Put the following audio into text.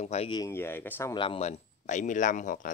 Không phải riêng về cái 65 mình, 75 hoặc là.